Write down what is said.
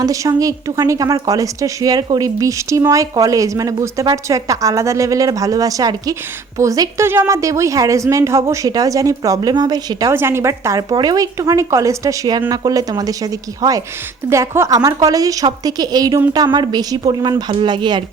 তোমাদের সঙ্গে একটুখানি আমার কলেজটা শেয়ার করি। বৃষ্টিময় কলেজ, মানে বুঝতে পারছো একটা আলাদা লেভেলের ভালোবাসা আর কি। প্রজেক্ট তো জমা দেবই, হ্যারাসমেন্ট হবো সেটাও জানি, প্রবলেম হবে সেটাও জানি, বাট তারপরেও একটুখানি কলেজটা শেয়ার না করলে তোমাদের সাথে কি হয়। তো দেখো আমার কলেজের সব থেকে এই রুমটা আমার বেশি পরিমাণ ভালো লাগে আর কি।